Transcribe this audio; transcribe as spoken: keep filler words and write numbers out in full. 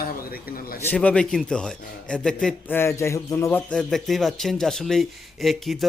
সেভাবেই কিনতে হয়। এ, দেখতে আহ, যাই হোক, ধন্যবাদ। এ, দেখতেই পাচ্ছেন যে আসলে এ কী।